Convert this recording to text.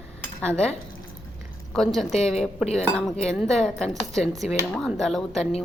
அதை கொஞ்சம் தேவை எப்படி நமக்கு எந்த கன்சிஸ்டன்சி வேணுமோ அந்த அளவு தண்ணி.